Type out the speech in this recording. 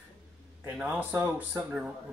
And also something to